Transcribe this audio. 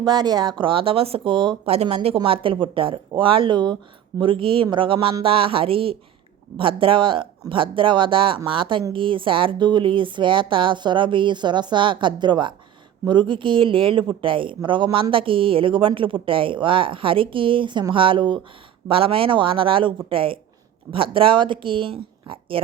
భార్య క్రోధవసుకు 10 మంది కుమార్తెలు పుట్టారు. వాళ్ళు మృగి, మృగమంద, హరి, భద్రవద, మాతంగి, శార్దూలి, శ్వేత, సురభి, సురస, కద్రువ. మృగికి లేళ్ళు పుట్టాయి. మృగమందకి ఎలుగుబంట్లు పుట్టాయి. హరికి సింహాలు, బలమైన వానరాలు పుట్టాయి. భద్రావతికి.